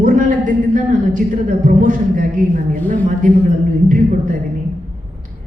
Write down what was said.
3-4 ದಿನದಿಂದ ನಾನು ಚಿತ್ರದ ಪ್ರಮೋಷನ್ಗಾಗಿ ನಾನು ಎಲ್ಲ ಮಾಧ್ಯಮಗಳಲ್ಲೂ ಇಂಟರ್ವ್ಯೂ ಕೊಡ್ತಾ ಇದ್ದೀನಿ.